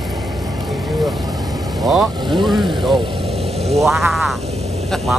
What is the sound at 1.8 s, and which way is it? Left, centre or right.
Speech, centre.